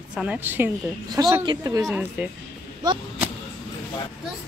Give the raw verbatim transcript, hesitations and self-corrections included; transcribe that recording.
Санайықшы енді. Шаршап кеттік өзіміз де.